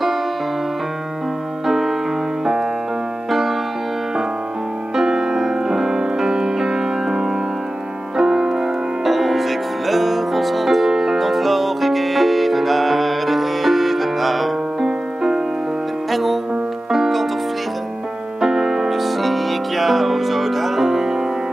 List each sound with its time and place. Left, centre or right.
1.7 s music: centre
3.3 s music: centre
4.9 s music: centre
9.0 s music: centre
14.8 s music: centre
16.1 s music: centre
18.4 s music: centre